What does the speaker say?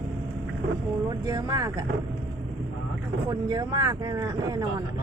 โอ้โหรถเยอะมากอะ คนเยอะมากนะแน่นอนอะ